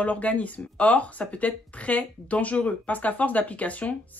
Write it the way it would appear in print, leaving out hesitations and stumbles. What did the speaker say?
L'organisme. Or, ça peut être très dangereux parce qu'à force d'application,